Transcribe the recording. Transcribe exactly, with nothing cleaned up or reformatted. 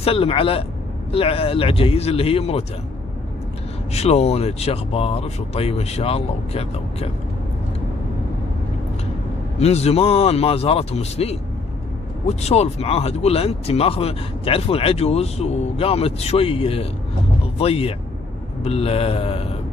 تسلم على العجيز اللي هي مرته، شلونك، شو أخبارك، شو طيب ان شاء الله وكذا وكذا. من زمان ما زارتهم سنين، وتسولف معاها تقول لها انت ماخذ، تعرفون عجوز وقامت شوي تضيع بال.